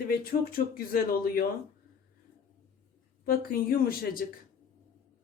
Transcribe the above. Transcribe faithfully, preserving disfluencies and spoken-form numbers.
Ve çok çok güzel oluyor. Bakın yumuşacık.